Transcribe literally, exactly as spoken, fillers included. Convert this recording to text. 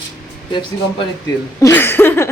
Pepsi কোম্পানির তেল।